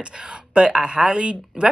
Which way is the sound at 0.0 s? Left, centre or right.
Right.